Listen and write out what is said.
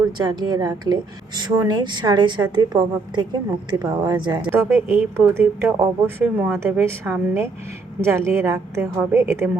জ্বালিয়ে রাখলে শনির সাড়ে সাতির প্রভাব থেকে মুক্তি পাওয়া যায়। তবে এই প্রদীপটা অবশ্যই মহাদেবের সামনে জ্বালিয়ে রাখতে হবে, এতে।